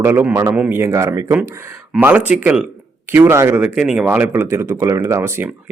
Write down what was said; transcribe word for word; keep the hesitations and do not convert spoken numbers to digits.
உடலும் மனமும் இயங்க ஆரம்பிக்கும். மலச்சிக்கல் க்யூர் ஆகிறதுக்கு நீங்கள் வாழைப்பழத்தை எடுத்துக்கொள்ள வேண்டியது அவசியம்.